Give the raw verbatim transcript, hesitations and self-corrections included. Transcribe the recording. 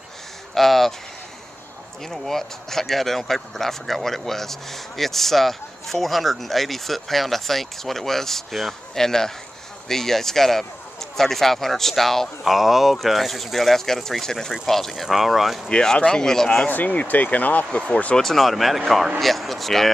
Uh, you know what? I got it on paper, but I forgot what it was. It's uh, four hundred eighty foot pound, I think, is what it was. Yeah. And uh, the uh, it's got a thirty-five hundred style. Oh, okay. Transmission build. That's got a three seventy-three posi in it. All right. Yeah, I've seen you. I've seen you taking off before, so it's an automatic car. Yeah, with a stock. Yeah.